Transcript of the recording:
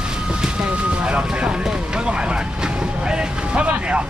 来，我讲来，来，我讲者哦。